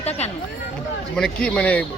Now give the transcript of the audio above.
কেন? মানে কি মানে?